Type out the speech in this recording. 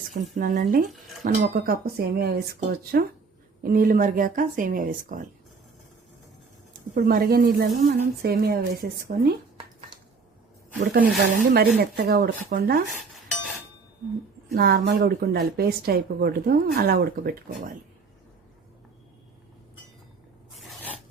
వేసుకుంటున్నానండి. మనం ఒక కప్పు సేమియా వేసుకోవచ్చు. నీళ్ళు మరిగాక సేమియా వేసుకోవాలి. ఇప్పుడు మరిగే నీళ్ళలో మనం సేమియా వేసేసుకొని ఉడకనివ్వాలండి. మరీ మెత్తగా ఉడకకుండా నార్మల్గా ఉడికి ఉండాలి, పేస్ట్ అయిపోకూడదు. అలా ఉడకబెట్టుకోవాలి.